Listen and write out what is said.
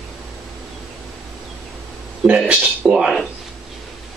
Next line.